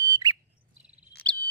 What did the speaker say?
(no speech)